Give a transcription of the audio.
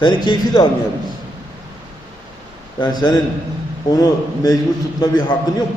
Senin keyfi de almayabilir. Yani senin onu mecbur tutma bir hakkın yok.